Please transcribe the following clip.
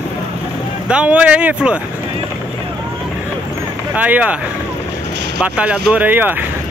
Dá um oi aí, Flor. Aí, ó. Batalhador aí, ó.